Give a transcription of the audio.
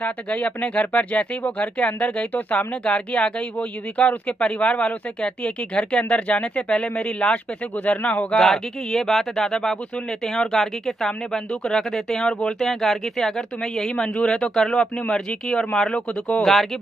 साथ गई अपने घर पर। जैसे ही वो घर के अंदर गई तो सामने गार्गी आ गई। वो युविका और उसके परिवार वालों से कहती है कि घर के अंदर जाने से पहले मेरी लाश पे से गुजरना होगा। गार्गी की ये बात दादा बाबू सुन लेते हैं और गार्गी के सामने बंदूक रख देते हैं और बोलते हैं गार्गी से, अगर तुम्हें यही मंजूर है तो कर लो अपनी मर्जी की और मार लो खुद को। गार्गी।